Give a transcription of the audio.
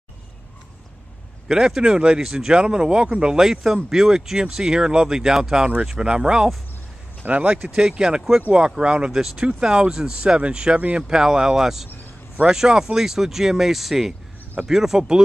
Good afternoon, ladies and gentlemen, and welcome to Latham Buick GMC here in lovely downtown Richmond. I'm Ralph, and I'd like to take you on a quick walk around of this 2007 Chevy Impala LS, fresh off lease with GMAC. A beautiful blue.